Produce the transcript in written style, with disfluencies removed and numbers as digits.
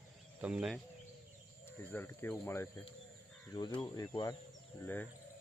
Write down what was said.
તમને રિઝલ્ટ કેવું મળે છે જોજો એકવાર. એટલે.